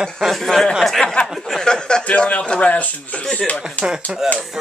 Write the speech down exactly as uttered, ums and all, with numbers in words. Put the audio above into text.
Filling out the rations, just fucking. I know.